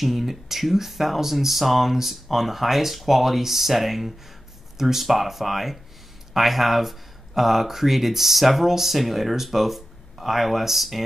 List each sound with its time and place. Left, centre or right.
0.0 s speech: centre